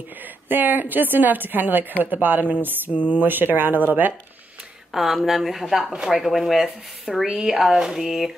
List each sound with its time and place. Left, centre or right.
0.5 s a woman's voice: right
2.9 s speech: left
3.2 s a woman's voice: right
4.9 s speech: centre